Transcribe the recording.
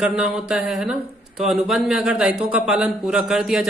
करना होता है, है ना। तो अनुबंध में अगर दायित्वों का पालन पूरा कर दिया।